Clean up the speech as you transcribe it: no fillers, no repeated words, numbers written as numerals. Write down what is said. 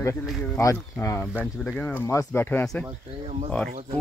आज हाँ बेंच भी लगे हुए, मस्त बैठे हैं ऐसे। और।